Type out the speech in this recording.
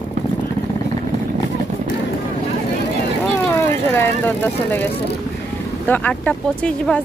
ওই যে রায়ন দরদা চলে গেছে। তো 8:25 বাজে।